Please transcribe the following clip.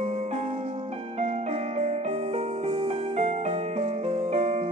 (no speech)